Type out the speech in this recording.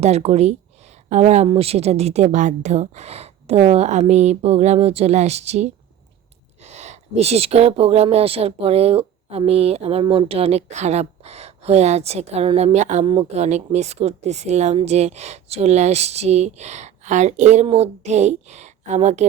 আবদার করি, আমার আম্মু সেটা দিতে বাধ্য। তো আমি প্রোগ্রামেও চলে আসছি। বিশেষ করে প্রোগ্রামে আসার পরেও আমার মনটা অনেক খারাপ হয়ে আছে, কারণ আমি আম্মুকে অনেক মিস করতেছিলাম যে চলে আসছি। আর এর মধ্যেই আমাকে।